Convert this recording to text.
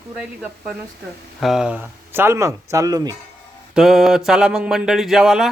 राहिली गप्पा नुसतं. हा, चाल मग, चाललो मी. तर चला मग मंडळी जेवाला.